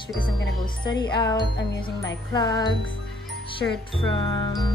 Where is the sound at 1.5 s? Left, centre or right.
Left.